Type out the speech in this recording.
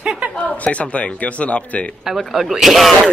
Say something. Give us an update. I look ugly.